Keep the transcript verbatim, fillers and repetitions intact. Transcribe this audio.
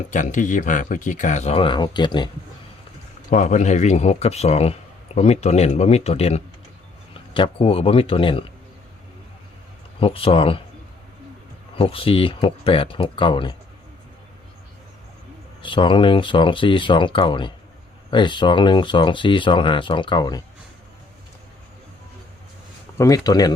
จันทร์ที่ยี่ห้าพฤศจิกาสองห้าหกเจ็ดนี่ พ่อเพิ่นให้วิ่งหกกับสองบ่มีตัวเน้นบ่มีตัวเด่น จับคู่กับบ่มีตัวเน้น หกสอง หกสี่หกแปดหกเก้านี่ สองหนึ่งสองสี่สองเก้านี่ เอ้ยสองหนึ่งสองสี่สองห้าสองเก้านี่ บ่มีตัวเน้น